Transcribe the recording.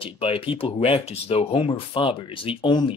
By people who act as though Homer Faber is the only